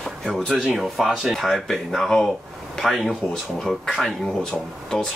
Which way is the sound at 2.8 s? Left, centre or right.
Centre.